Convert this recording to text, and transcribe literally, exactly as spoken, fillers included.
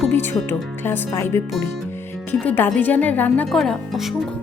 খুবই ছোট, ক্লাস ফাইভে পড়ি, কিন্তু দাদিজানের রান্না করা অসংখ্য।